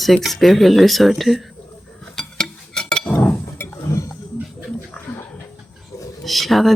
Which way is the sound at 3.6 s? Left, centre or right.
Left.